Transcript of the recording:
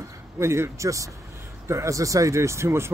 When you just, as I say, there's too much.